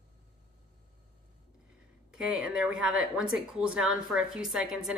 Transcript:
Okay, and there we have it. Once it cools down for a few seconds and